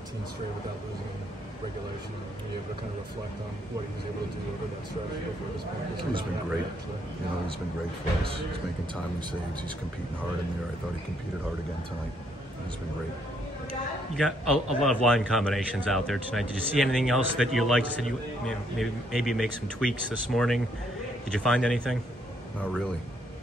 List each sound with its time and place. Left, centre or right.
14.1 s a man's voice: centre